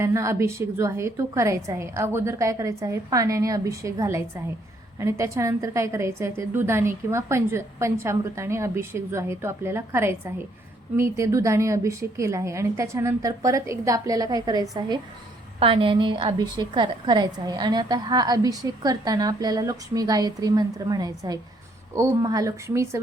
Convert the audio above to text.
त्यांना अभिषेक जो आहे तो करायचा आहे. अगोदर काय करायचं आहे, पाण्याने अभिषेक घालायचा आहे आणि त्याच्यानंतर काय करायचं आहे, ते दुधाने किंवा पंचामृताने अभिषेक जो आहे तो आपल्याला करायचा आहे. मी इथे दुधाने अभिषेक केला आहे आणि त्याच्यानंतर परत एकदा आपल्याला काय करायचं आहे, पाण्याने अभिषेक करायचा आहे. आणि आता हा अभिषेक करताना आपल्याला लक्ष्मी गायत्री मंत्र म्हणायचा आहे. ओम महालक्ष्मीच.